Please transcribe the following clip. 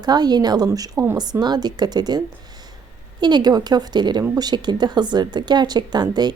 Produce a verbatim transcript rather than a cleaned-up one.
Yeni alınmış olmasına dikkat edin. İnegöl köftelerim bu şekilde hazırdı. Gerçekten de.